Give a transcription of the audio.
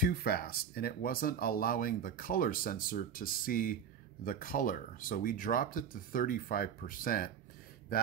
Too fast, and it wasn't allowing the color sensor to see the color. So we dropped it to 35%. That